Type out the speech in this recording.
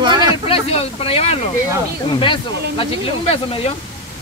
¿Cuál es el precio para llevarlo? Un beso. La chiquilín un beso me dio.